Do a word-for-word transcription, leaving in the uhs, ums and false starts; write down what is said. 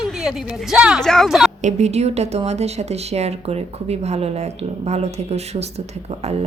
দিয়ে দিবে, যা। যাও। এই ভিডিওটা তোমাদের সাথে শেয়ার করে খুবই ভালো লাগলো। ভালো থেকো, সুস্থ থেকো, আল্লাহ।